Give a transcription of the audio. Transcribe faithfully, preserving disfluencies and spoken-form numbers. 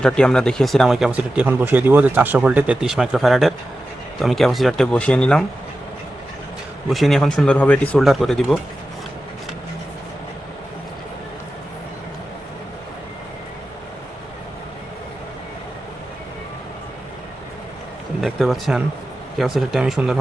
ক্যাপাসিটারটি আমরা দেখিয়েছিলাম, ওই ক্যাপাসিটারটি এখন বসিয়ে দিব, যে চারশো ভোল্টে তেত্রিশ মাইক্রোফ্যারাডের। তো আমি ক্যাপাসিটারটি বসিয়ে নিলাম। বসিয়ে নিয়ে এখন সুন্দরভাবে এটি সোল্ডার করে দিব। দেখতে পাচ্ছেন ক্যাপাসিটারটি আমি সুন্দরভাবে।